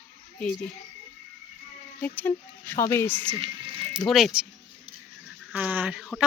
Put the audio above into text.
এই যে দেখছেন, সবে এসছে, ধরেছে। আর ওটা।